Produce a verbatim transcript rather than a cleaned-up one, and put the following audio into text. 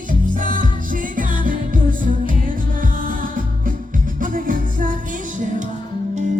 이십사 시간을 구속해줘. 어디 갔어 이제와.